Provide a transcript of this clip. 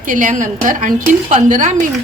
केल्यानंतर आणखीन 15 मिनिट.